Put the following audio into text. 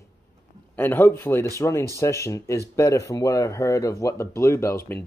And hopefully this running session is better from what I've heard of what the Bluebell's been